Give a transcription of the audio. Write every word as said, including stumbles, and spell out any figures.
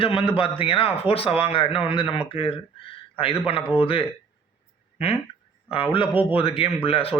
வந்து பார்த்தீங்கன்னா ஃபோர்ஸாக வாங்க, இன்னும் வந்து நமக்கு அஹ், இது பண்ண போகுது, ம் உள்ளே போக போகுது கேமுக்குள்ளே. ஸோ.